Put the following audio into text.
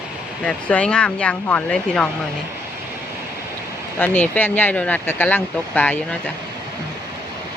แบบสวยงามอย่างห่อนเลยพี่น้องมื้อนี้ ตอนนี้แฟนยายโดนัทก็กำลังตกปลาอยู่เนาะจ้ะ